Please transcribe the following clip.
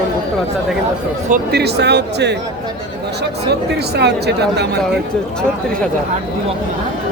ভুট্টা বাচ্চা দেখেন দর্শক। 36 চা হচ্ছে দর্শক, 36 চা হচ্ছে এটার দাম আর কি। হচ্ছে 36,000।